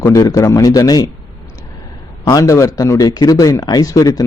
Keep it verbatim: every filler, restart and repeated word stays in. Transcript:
கொண்டிருக்கிற மனிதனை ஆண்டவர் தன்னுடைய கிருபையின் ஐஸ்வர்யத்தின்.